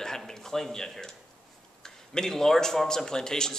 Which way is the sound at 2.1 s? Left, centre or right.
Centre.